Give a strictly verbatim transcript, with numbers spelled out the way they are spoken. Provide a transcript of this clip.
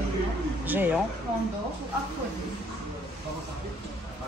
Géant.